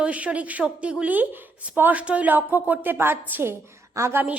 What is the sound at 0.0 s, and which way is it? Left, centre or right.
A woman's voice, centre.